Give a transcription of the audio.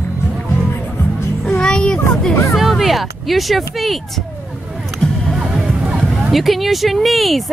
I used to. Sylvia, use your feet. You can use your knees.